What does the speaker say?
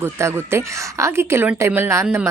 ಗೊತ್ತಾಗುತ್ತೆ. ಹಾಗೆ ಕೆಲವೊಂದು ಟೈಮಲ್ಲಿ ನಾನು ನಮ್ಮ